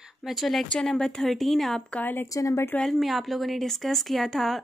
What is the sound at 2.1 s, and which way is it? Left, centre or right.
Speech, left.